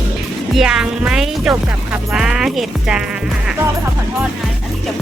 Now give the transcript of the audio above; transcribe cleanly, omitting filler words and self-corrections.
ยังไม่จบกับคำว่าเห็ดจ้า ก็ไปทำผัดทอดนะอันนี้เดี๋ยว